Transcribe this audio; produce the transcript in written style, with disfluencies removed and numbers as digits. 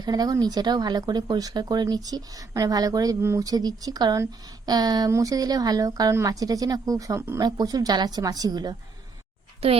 এখানে দেখো নিচেটাও ভালো করে পরিষ্কার করে নিচ্ছি, মানে ভালো করে মুছে দিচ্ছি, কারণ মুছে দিলে ভালো, কারণ মাছি টাছি না খুব মানে প্রচুর জ্বালাচ্ছে মাছিগুলো। তো।